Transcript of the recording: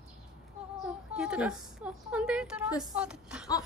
얘들아. 안 돼. 얘들아. 됐어. 됐다.